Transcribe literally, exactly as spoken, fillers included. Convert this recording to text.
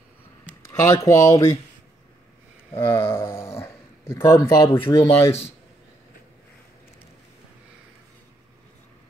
High quality. Uh, the carbon fiber is real nice.